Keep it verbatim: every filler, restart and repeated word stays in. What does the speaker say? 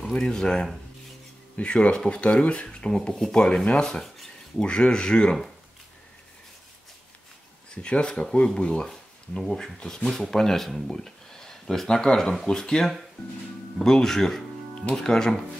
Вырезаем. Еще раз повторюсь, что мы покупали мясо уже с жиром. Сейчас какое было. Ну, в общем-то, смысл понятен будет. То есть на каждом куске был жир. Ну, скажем,